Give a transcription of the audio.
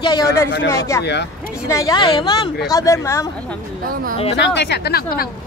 Ya udah di sini aja. Di sini aja ya, Mam. Apa kabar, Mam? Alhamdulillah. Tenang, Keisha, tenang, tenang.